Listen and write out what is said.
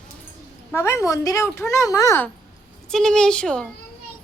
বাবাই মন্দিরে উঠো না মা, নিচে নেমে এসো।